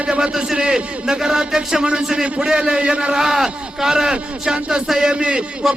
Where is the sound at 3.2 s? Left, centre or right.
Centre.